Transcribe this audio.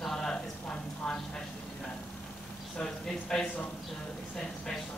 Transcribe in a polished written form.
Data at this point in time to actually do that. So it's based on, the extent is based on.